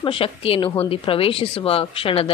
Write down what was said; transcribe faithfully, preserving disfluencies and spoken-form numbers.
ಶಕ್ತಿಯನ್ನು ಹೊಂದಿ ಪ್ರವೇಶಿಸುವ ಕ್ಷಣದ.